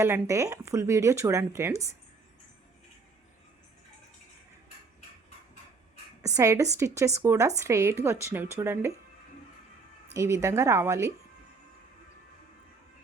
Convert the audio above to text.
అంటే full video చూడండి friends. Side stitches కూడా స్ట్రైట్గా వచ్చినవి చూడండి. ఈ విధంగా రావాలి.